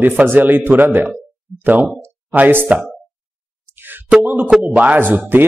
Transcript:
Fazer a leitura dela. Então, aí está. Tomando como base o